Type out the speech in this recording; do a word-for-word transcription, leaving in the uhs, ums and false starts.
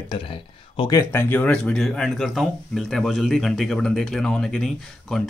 है। Okay, thank you very much. Video end करता हूँ, मिलते हैं बहुत जल्दी। घंटे के बटन देख लेना होने के नहीं।